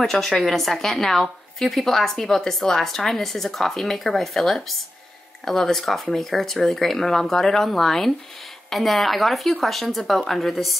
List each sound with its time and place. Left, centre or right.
0.0 s a woman's voice: centre